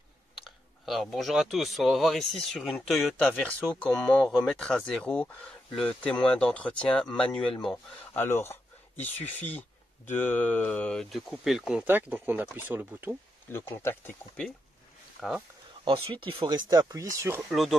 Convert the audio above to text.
Alors bonjour à tous, on va voir ici sur une Toyota Verso comment remettre à zéro le témoin d'entretien manuellement. Alors il suffit de couper le contact, donc on appuie sur le bouton, le contact est coupé. Hein. Ensuite il faut rester appuyé sur l'odomètre.